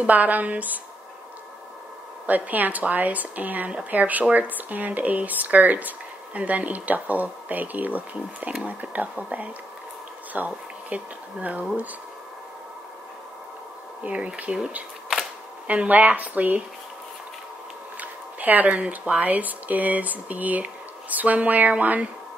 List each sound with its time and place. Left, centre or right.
0.0 s speech: right
2.2 s speech: right
14.0 s speech: right
17.9 s speech: right